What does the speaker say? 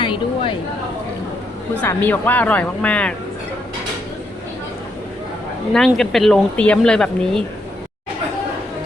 ด้วย คุณสามีบอกว่าอร่อยมากๆ นั่งกันเป็นโรงเตี๊ยมเลยแบบนี้